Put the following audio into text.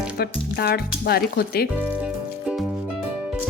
डाळ बारीक होते.